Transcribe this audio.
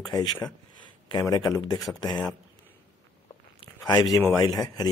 है इसका, कैमरे का लुक देख सकते हैं आप। 5G mobile है।